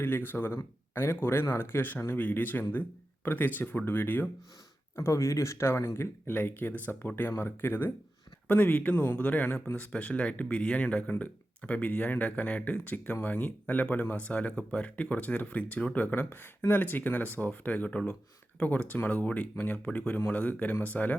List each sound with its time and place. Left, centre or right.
0.0 s speech: left
4.9 s speech: left
7.2 s speech: left